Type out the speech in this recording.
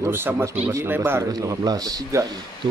Terus sama tinggi lebar 18. Ada tiga nih.